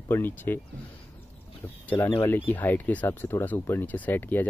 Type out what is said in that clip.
ऊपर नीचे, मतलब चलाने वाले की हाइट के हिसाब से थोड़ा सा ऊपर नीचे सेट किया।